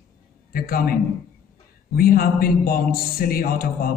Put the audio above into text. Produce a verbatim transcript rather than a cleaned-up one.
They come in. We have been bombed silly out of our